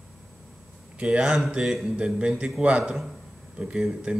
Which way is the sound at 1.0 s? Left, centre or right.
Centre.